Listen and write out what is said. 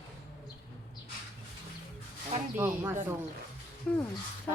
ฝันดี มาส่ง อืม